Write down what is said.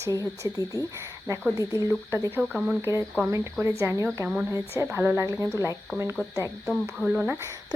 সেই হচ্ছে দিদি। দেখো দিদির লুকটা দেখেও কেমন করে কমেন্ট করে জানিও কেমন হয়েছে। ভালো লাগলে কিন্তু লাইক কমেন্ট করতে একদম ভুলো না। তো।